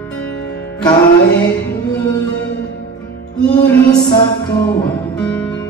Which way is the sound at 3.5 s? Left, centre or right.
Centre.